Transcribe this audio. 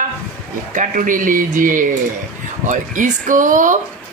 ये कटोरी लीजिए और इसको।